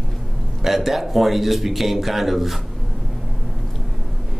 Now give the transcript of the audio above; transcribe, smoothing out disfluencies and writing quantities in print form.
At that point, he just became kind of